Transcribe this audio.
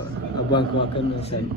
Abwaanka waa kan.